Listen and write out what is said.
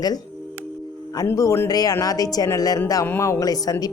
அன்பு ஒன்றே அனாதை சேனல்ல இருந்து அம்மா உங்களை.